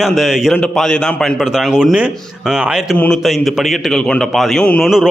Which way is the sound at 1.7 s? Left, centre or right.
Centre.